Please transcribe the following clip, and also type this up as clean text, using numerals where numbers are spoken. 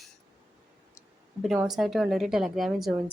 അപ്പോൾ നോട്ട്സായിട്ട് വേണ്ടവർ ടെലഗ്രാമിൽ ജോയിൻ.